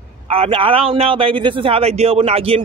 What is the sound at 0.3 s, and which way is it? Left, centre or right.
Speech, right.